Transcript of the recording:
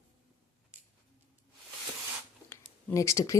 Next.